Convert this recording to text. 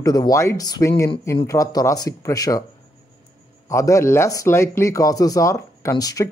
To the wide swing in intrathoracic pressure. Other less likely causes are constrictive.